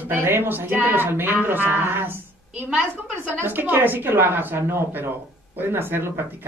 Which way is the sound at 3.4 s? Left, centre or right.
Right.